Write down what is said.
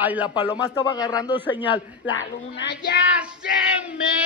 Ay, la paloma estaba agarrando señal. La luna ya se me.